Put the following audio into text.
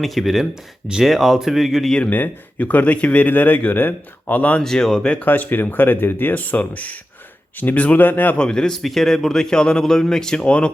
12 birim, C 6,20. Yukarıdaki verilere göre alan COB kaç birim karedir diye sormuş. Şimdi biz burada ne yapabiliriz? Bir kere buradaki alanı bulabilmek için O